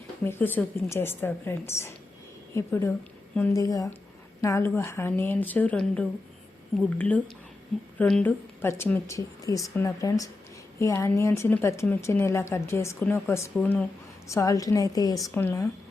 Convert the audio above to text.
మీకు చూపించేస్తా ఫ్రెండ్స్. ఇప్పుడు ముందుగా 4 ఆనియన్స్, 2 గుడ్లు, 2 పచ్చిమిర్చి తీసుకున్నా ఫ్రెండ్స్. ఈ ఆనియన్స్ని పచ్చిమిర్చిని ఇలా కట్ చేసుకుని ఒక స్పూను సాల్ట్ని అయితే వేసుకున్నా.